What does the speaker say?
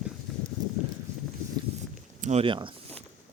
Оріана.